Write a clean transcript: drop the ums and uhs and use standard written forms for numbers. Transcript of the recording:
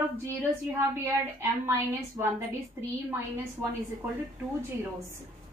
Of zeros you have to add m minus 1, that is 3 minus 1 is equal to 2 zeros.